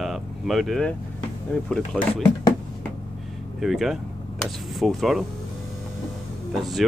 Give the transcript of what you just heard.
motor there. Let me put it closely. Here we go. That's full throttle. That's zero.